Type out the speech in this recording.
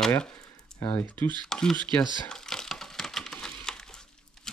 Regardez, tout se casse.